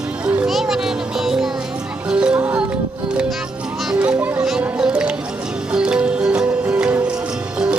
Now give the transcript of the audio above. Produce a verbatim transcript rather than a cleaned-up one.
They went on a merry-go-round.